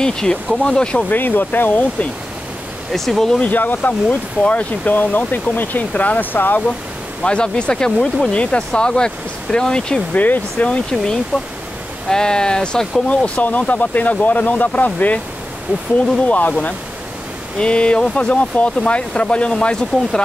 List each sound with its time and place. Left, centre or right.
0.0 s speech: centre
1.1 s speech: left
2.9 s speech: centre
3.3 s speech: left
7.2 s speech: centre
10.1 s speech: left; by 13.0 s centre
13.1 s speech: left
16.3 s speech: left